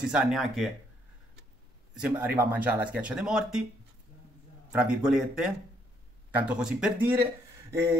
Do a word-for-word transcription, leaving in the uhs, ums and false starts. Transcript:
Si sa neanche se arriva a mangiare la schiaccia dei morti, tra virgolette, tanto così per dire. E